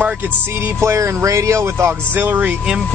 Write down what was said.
Market CD player and radio with auxiliary input.